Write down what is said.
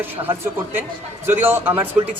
সাহায্য করতেন। যদিও আমার স্কুলটি।